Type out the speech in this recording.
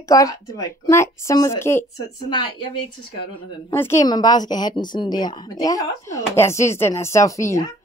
Godt. Nej, det var ikke godt. Nej, så måske, Så nej, jeg vil ikke tage skørt under den her. Måske man bare skal have den sådan der. Men det kan også noget. Jeg synes, den er så fin. Ja.